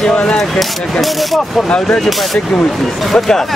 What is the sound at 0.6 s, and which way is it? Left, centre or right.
A man's voice, centre.